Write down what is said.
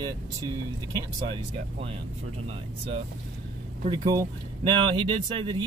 Get to the campsite he's got planned for tonight. So pretty cool. Now, he did say that he